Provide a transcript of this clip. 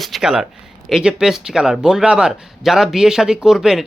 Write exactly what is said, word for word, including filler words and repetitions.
Colour, এই যে paste colour. বোনরা আমার, যারা বিয়ে শাদী করবেন।